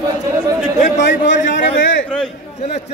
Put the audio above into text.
ए भाई, बाहर जा रहे भाई। चलो।